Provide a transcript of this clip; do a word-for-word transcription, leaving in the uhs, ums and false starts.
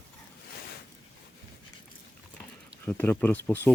Ще треба приспособити.